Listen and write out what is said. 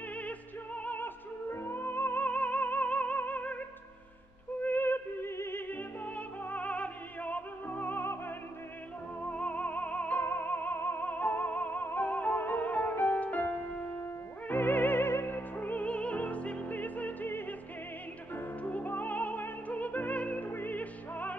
Just right. 'Twill be in the valley of love and delight. When true simplicity is gained, to bow and to bend we shall.